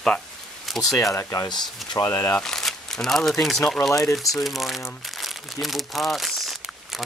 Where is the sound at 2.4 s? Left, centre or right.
Centre.